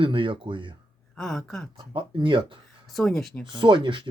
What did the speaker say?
Якої? А, акація. А, ні. Соняшника. Соняшник.